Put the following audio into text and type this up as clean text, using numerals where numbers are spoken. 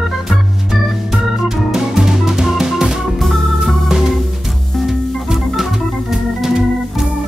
(no speech)